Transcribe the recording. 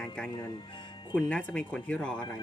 านการเงิน คุณน่าจะเป็นคนที่รออะไร